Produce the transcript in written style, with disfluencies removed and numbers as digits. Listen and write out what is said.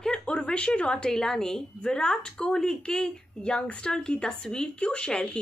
फिर उर्वशी रौतेला ने विराट कोहली के यंगस्टर की तस्वीर क्यों शेयर की?